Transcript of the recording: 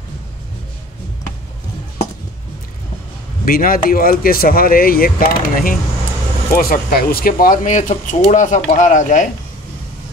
बिना दीवार के सहारे ये काम नहीं हो सकता है। उसके बाद में ये सब थोड़ा सा बाहर आ जाए।